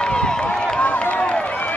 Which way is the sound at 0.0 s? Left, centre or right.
Centre.